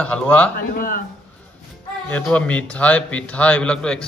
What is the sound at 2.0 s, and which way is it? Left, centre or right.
A man's voice, centre.